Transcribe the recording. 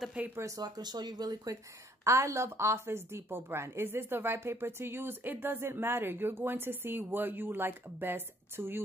The paper so I can show you really quick. I love Office Depot brand. Is this the right paper to use? It doesn't matter. You're going to see what you like best to use.